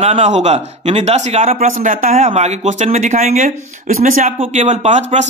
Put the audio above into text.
बनाना होगा, यानी 10-11 प्रश्न रहता है, हम आगे क्वेश्चन में दिखाएंगे। इसमें से आपको केवल 5 प्रश्न।